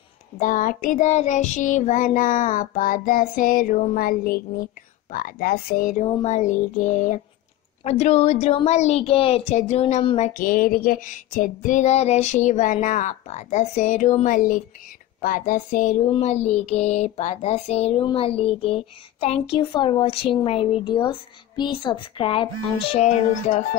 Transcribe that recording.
ದಾಟಿದರೆ ಶಿವನ ಪಾದ ಸೇರು ಮಲ್ಲಿಗೆ, ಪಾದ ಸೇರು ಮಲ್ಲಿಗೆ. ಉದ್ರು ಉದ್ರು ಮಲ್ಲಿಗೆ ಚೆದ್ರು ನಮ್ಮ ಕೇರಿಗೆ, ಚೆದ್ರಿದರೆ ಶಿವನ ಪಾದ ಸೇರು ಮಲ್ಲಿಗೆ, ಪಾದ ಸೇರು ಮಲ್ಲಿಗೆ, ಪಾದ ಸೇರು ಮಲ್ಲಿಗೆ. Thank you for watching my videos. Please subscribe and share with your friends.